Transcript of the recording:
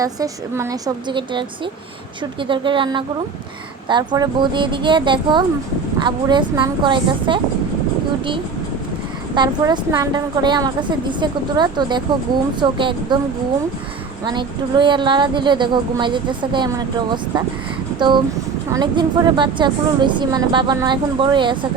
আছে, মানে সবজি কেটে রাখছি, শুটকি তরকারি রান্না করুম। তারপরে বৌদি এদিকে দেখো আবুরে স্নান করাইতেছে কিউটি। তারপরে স্নান টান করে আমার কাছে দিছে কতুরা। তো দেখো ঘুম চোখে একদম ঘুম, মানে একটু লইয়া লাড়া দিলে দেখো ঘুমাই যেতেছে এমন একটা অবস্থা। তো অনেকদিন পরে বাচ্চাগুলো লইছি, মানে বাবা নয় এখন বড় হয়ে আছে।